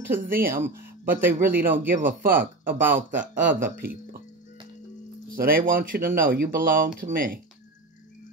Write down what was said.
To them, but they really don't give a fuck about the other people. So they want you to know you belong to me.